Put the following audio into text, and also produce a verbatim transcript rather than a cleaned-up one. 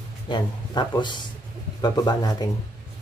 Yan. Tapos, ibababa natin.